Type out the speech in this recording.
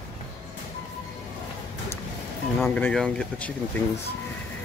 And I'm gonna go and get the chicken things.